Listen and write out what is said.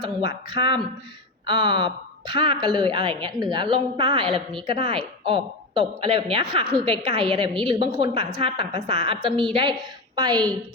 จังหวัดข้าม ภาคกันเลยอะไรเงี้ยเหนือล่องใต้อะไรแบบนี้ก็ได้ออกตกอะไรแบบนี้ค่ะ คือไกลๆอะไรแบบนี้ หรือบางคนต่างชาติต่างภาษาอาจจะมีได้ไป